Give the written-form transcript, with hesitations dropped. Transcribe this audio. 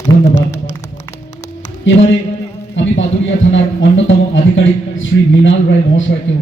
ধন্যবাদ। এবারে আমি বাদুড়িয়া থানার অন্যতম আধিকারিক শ্রী মৃণাল রায় মহাশয়কে।